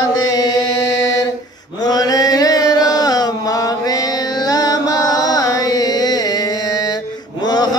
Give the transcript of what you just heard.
முனைரும்.